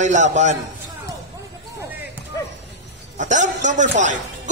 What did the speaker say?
Laban. Attempt number 5.